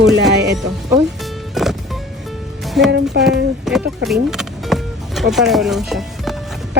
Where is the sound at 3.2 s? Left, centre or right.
Right.